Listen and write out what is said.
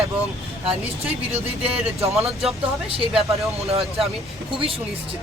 এবং নিশ্চয়ই বিরোধীদের জমানত জব্দ হবে, সেই ব্যাপারেও মনে হচ্ছে আমি খুবই সুনিশ্চিত।